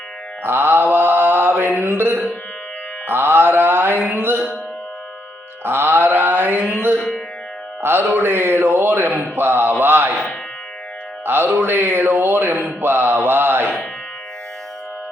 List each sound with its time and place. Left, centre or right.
0.4 s mantra: right
1.8 s speech: right
3.1 s mantra: right
5.6 s mantra: right
7.8 s music: right
8.0 s a sound: right
9.1 s speech: right
11.3 s speech: right